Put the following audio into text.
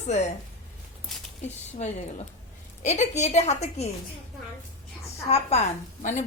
ইস, বাইরে গেল। এটা কি? এটা হাতে কি? সাবান মানে।